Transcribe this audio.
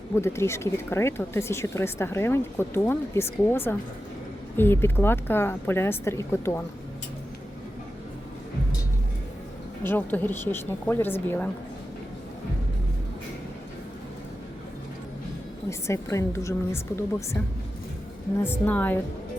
Буде трішки відкрито, 1300 гривень, котон, віскоза і підкладка поліестер і котон. Жовто-гірчичний колір з білим. Ось цей принт дуже мені сподобався. Не знаю.